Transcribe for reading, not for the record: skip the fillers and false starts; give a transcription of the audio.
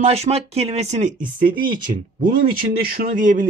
Yoğunlaşmak kelimesini istediği için bunun içinde şunu diyebiliriz.